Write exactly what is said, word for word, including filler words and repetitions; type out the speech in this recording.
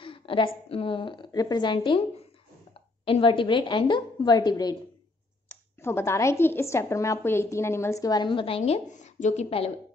representing invertebrate and vertebrate. तो बता रहा है कि इस चैप्टर में आपको यही तीन एनिमल्स के बारे में बताएंगे जो कि पहले।